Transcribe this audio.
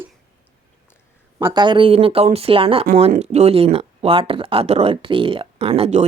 മക്കായ് regional കൗൺസിലാണ് മോൻ ജോലി ചെയ്യുന്നത്. വാട്ടർ അതോറിറ്റിയിൽ ആണ് ജോലി.